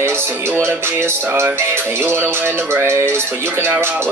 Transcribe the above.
And you wanna be a star, and you wanna win the race, but you cannot rock with.